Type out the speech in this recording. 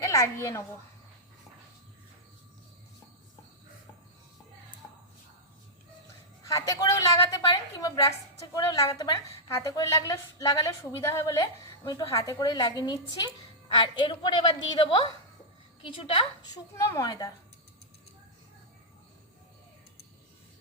লাগিয়ে নেব। হাতে করেও লাগাতে পারেন কিংবা ব্রাশ করেও লাগাতে পারেন। হাতে করে লাগালে সুবিধা হয় বলে আমি একটু হাতে করে লাগিয়ে নিচ্ছি। আর এর উপরে এবার দিয়ে দেবো কিছুটা শুকনো ময়দা।